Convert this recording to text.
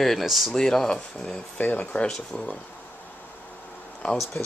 And it slid off and then fell and crashed the floor. I was pissed.